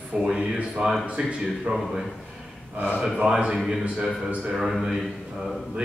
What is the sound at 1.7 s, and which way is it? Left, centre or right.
A man's voice, right.